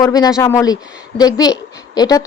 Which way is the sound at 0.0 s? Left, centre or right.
Centre.